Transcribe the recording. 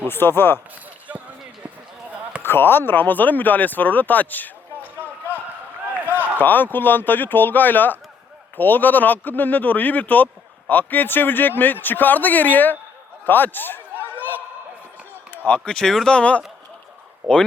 Mustafa. Kaan, Ramazan'ın müdahalesi var orada, taç. Kaan kullandı tacı Tolga'yla. Tolga'dan Hakkı'nın önüne doğru iyi bir top. Hakkı yetişebilecek mi? Çıkardı geriye. Taç. Hakkı çevirdi ama. Oyun.